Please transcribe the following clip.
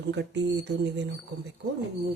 ಗಟ್ಟಿ ಇದು ನೀವೇ ನೋಡ್ಕೊಬೇಕು. ನಿಮ್ಮ.